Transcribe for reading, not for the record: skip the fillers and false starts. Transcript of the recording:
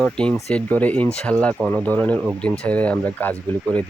Tin set করে ইনশাল্লাহ কোনো ধরনের অগ্রিম ছেড়ে আমরা কাজগুলো করে।